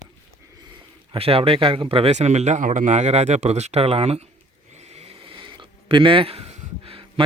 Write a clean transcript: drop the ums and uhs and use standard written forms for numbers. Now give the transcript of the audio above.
പക്ഷേ അവിടേക്കാർക്കും പ്രവേശനമില്ല. അവിടെ നാഗരാജ പ്രതിഷ്ഠകളാണ്. പിന്നെ.